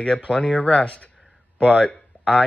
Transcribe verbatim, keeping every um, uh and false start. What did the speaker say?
Get plenty of rest, but I